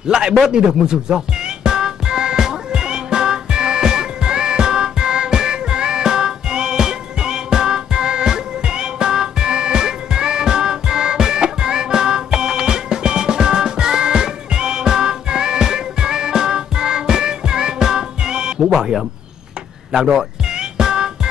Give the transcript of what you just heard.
Lại bớt đi được một rủi ro. Mũ bảo hiểm đang đội.